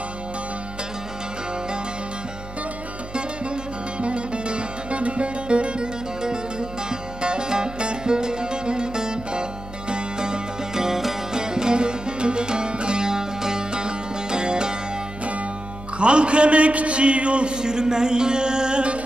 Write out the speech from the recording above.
Kalk emekçi yol sürmeye.